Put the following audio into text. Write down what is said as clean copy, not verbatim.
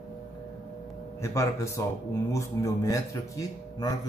Repara, pessoal, o músculo miométrio aqui, na hora que